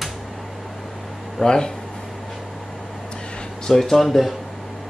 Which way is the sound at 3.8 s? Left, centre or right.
Centre.